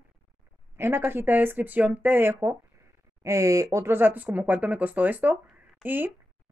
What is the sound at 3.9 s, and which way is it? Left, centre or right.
Speech, right.